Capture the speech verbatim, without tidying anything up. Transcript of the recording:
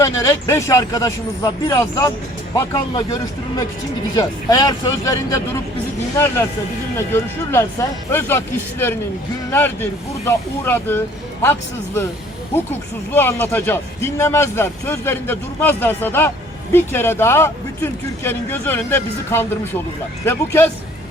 Güvenerek beş arkadaşımızla birazdan bakanla görüştürülmek için gideceğiz. Eğer sözlerinde durup bizi dinlerlerse, bizimle görüşürlerse Özak işçilerinin günlerdir burada uğradığı haksızlığı, hukuksuzluğu anlatacağız. Dinlemezler, sözlerinde durmazlarsa da bir kere daha bütün Türkiye'nin gözü önünde bizi kandırmış olurlar. Ve bu kez